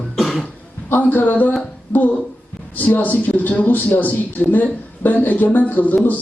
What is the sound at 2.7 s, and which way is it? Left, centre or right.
Speech, left.